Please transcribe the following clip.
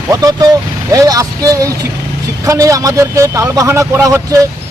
অথচ এই আজকে এই শিক্ষা নিয়ে আমাদেরকে টালবাহানা করা হচ্ছে।